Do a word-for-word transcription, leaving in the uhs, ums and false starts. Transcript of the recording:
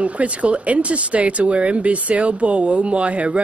Critical interstate Owerri Mbaise Obowo Umuahia.